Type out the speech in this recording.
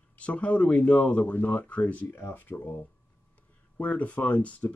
So how do we know that we're not crazy after all? Where to find stability?